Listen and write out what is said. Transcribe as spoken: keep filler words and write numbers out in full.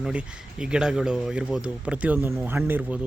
ನೋಡಿ, ಈ ಗಿಡಗಳು ಇರ್ಬೋದು, ಪ್ರತಿಯೊಂದೂ ಹಣ್ಣಿರ್ಬೋದು.